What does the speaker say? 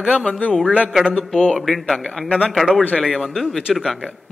வந்து உள்ள கடந்து போ அப்படின்ட்டாங்க. அங்கதான் கடவுள் சிலையை வந்து வச்சிருக்காங்க.